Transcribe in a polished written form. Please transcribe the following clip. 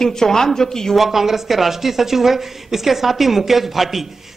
चौहान जो कि युवा कांग्रेस के राष्ट्रीय सचिव है, इसके साथ ही मुकेश भाटी।